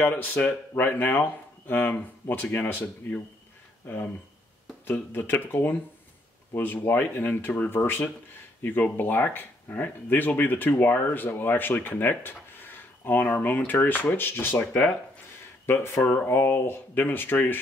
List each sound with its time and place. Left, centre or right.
0.0 s speech: left